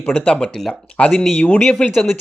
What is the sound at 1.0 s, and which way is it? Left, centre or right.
Speech, left.